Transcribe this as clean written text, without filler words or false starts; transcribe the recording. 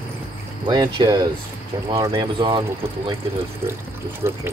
Lanchez. Check them out on Amazon. We'll put the link in the description.